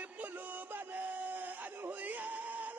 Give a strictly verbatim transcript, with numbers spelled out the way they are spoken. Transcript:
قلوبنا عن الهيال.